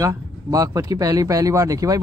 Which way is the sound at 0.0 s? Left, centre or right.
Centre.